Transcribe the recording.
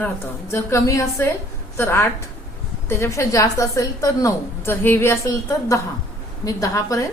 राहतं. जर कमी असेल तर 8, त्याच्यापेक्षा जास्त असेल तर 9, जर हेवी असेल तर 10. मी 10पर्यंत.